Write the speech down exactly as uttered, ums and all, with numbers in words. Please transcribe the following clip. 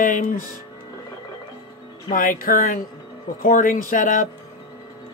Games, my current recording setup.